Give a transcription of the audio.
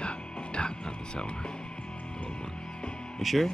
Not the sour. The old one. You sure?